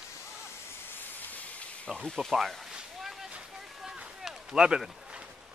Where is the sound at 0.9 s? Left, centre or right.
Left.